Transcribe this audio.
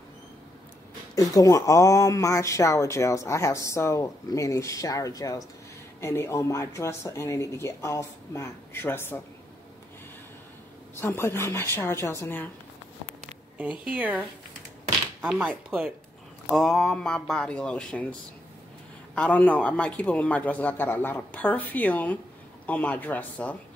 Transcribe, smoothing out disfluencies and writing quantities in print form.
It's going all my shower gels. I have so many shower gels, and they on my dresser, and they need to get off my dresser. So I'm putting all my shower gels in there. And here, I might put all my body lotions. I don't know. I might keep them on my dresser. I got a lot of perfume on my dresser.